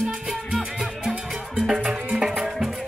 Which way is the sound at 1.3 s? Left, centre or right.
Centre.